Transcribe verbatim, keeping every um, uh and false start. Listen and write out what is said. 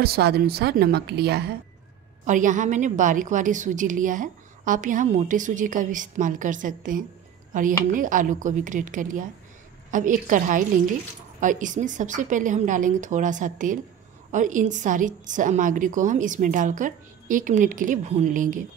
और स्वाद अनुसार नमक लिया है। और यहाँ मैंने बारीक वाली सूजी लिया है, आप यहाँ मोटे सूजी का भी इस्तेमाल कर सकते हैं। और ये हमने आलू को भी ग्रेट कर लिया है। अब एक कढ़ाई लेंगे और इसमें सबसे पहले हम डालेंगे थोड़ा सा तेल और इन सारी सामग्री को हम इसमें डालकर एक मिनट के लिए भून लेंगे।